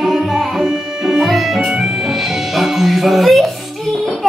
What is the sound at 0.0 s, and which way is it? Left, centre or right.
Music, centre.